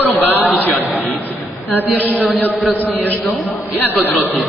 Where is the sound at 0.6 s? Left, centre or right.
Left.